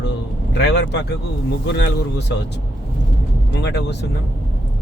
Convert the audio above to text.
ఇప్పుడు డ్రైవర్ పక్కకు ముగ్గురు నలుగురు కూర్చోవచ్చు. ముంగట కూర్చున్నాం.